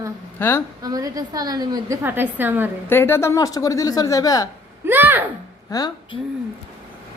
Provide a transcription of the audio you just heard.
হ্যাঁ, আমার এটা চালানের মধ্যে ফাটাইছে আমারে। তো এটা দাম নষ্ট করে দিলে চলে যাবে? না। হ্যাঁ।